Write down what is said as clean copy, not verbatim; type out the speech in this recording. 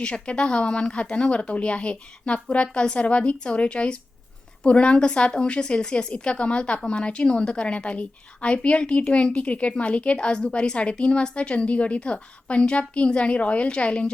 शक्यता हवामान खात्यानं वर्तवली आहे. नागपुरात काल सर्वाधिक 44.7 अंश सेल्सिअस इतक्या कमाल तापमानाची नोंद करण्यात आली. IPL T20 cricket मालिकेत आज दुपारी 3:30 वाजता चंदीगड इथं पंजाब किंग्ज आणि रॉयल चॅलेंजर्स.